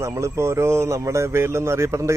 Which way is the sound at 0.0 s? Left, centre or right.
Right.